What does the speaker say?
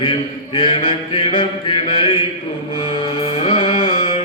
எனக்கிடம் கிடைக்குமா?